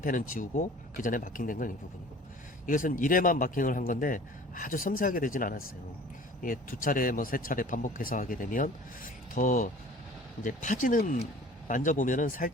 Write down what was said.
펜은 지우고 그 전에 마킹된 건 이 부분이고, 이것은 1회만 마킹을 한 건데 아주 섬세하게 되진 않았어요. 이게 두 차례 뭐 세 차례 반복해서 하게 되면 더 이제 파지는 만져보면은.